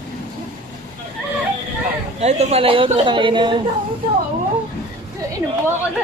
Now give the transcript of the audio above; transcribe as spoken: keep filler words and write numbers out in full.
Ay, ito pala yun, putang ina. Tao-tao. Inubo ako na.